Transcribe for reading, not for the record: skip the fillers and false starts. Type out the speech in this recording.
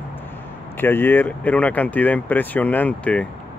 Que ayer era una cantidad impresionante.